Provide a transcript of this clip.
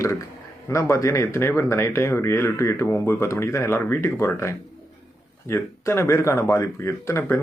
இருக்குது. இன்னும் பார்த்தீங்கன்னா எத்தனை பேர் இந்த நைட் டைம் ஒரு 7 to 8 9 10 மணிக்கு தான் எல்லோரும் வீட்டுக்கு போகிற டைம். எத்தனை பேருக்கான பாதிப்பு, எத்தனை பெண்.